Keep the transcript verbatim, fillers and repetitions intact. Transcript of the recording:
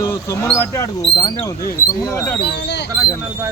సొమ్ములు బట్టి అడుగు, దాన్నే ఉంది, సొమ్ములు బట్టి అడుగు.